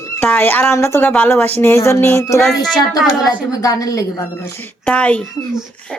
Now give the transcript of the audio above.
তাই আর আমরা তোকে ভালোবাসি না, এই জন্যই তোরা নিঃস্বার্থ ভাবে তুমি গানের লেগে ভালোবাসো। তাই।